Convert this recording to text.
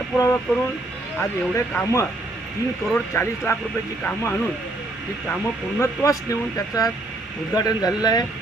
पुरावा करून आज एवढे कामं 3 करोड 40 लाख रुपयाची कामं आणून ती कामं पूर्णत्वास नेऊन त्याचा उद्घाटन झालेलं आहे.